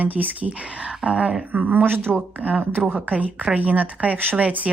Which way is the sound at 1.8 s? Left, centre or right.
Right.